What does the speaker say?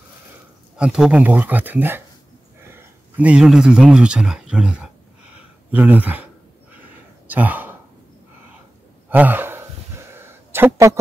한 두 번 먹을 것 같은데? 근데 이런 애들 너무 좋잖아. 이런 애들. 이런 애들. 자, 아, 척박.